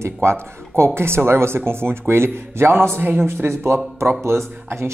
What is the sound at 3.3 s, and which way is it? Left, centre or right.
Speech, right.